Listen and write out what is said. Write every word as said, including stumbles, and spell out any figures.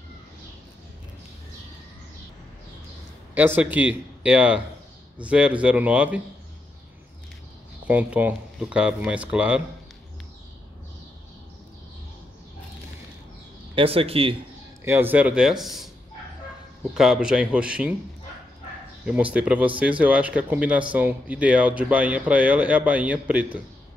Essa aqui é a zero zero nove, com o tom do cabo mais claro. Essa aqui é a zero dez, o cabo já em roxinho. Eu mostrei pra vocês, eu acho que a combinação ideal de bainha pra ela é a bainha preta.